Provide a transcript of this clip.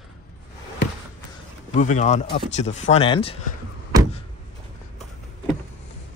Moving on up to the front end.